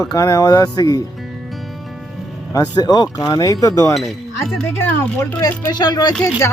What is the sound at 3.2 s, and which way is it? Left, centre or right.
Speech, left.